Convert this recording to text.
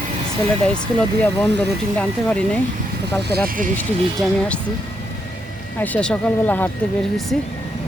ছেলেটা স্কুলে দিয়া বন্ধ, রুটিনটা আনতে পারি নাই। তো কালকে রাত্রে বৃষ্টি ভিজে আমি আসছি, আইসা সকালবেলা হাঁটতে বের হয়েছি।